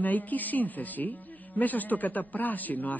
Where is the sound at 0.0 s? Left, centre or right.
Left.